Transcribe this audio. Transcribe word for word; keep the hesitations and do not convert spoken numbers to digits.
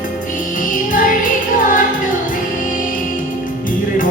நீ வழிகாட்டுவே. இறைவா.